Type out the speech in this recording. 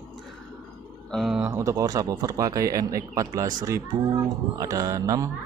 Untuk power subwoofer pakai NX 14000 ada 6.